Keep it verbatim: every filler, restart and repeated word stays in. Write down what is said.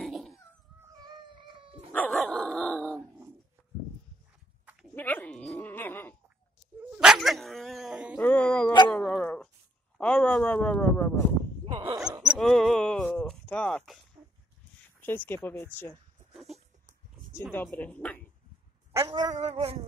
O, tak. Wszystkie powiedzcie. Dzień dobry.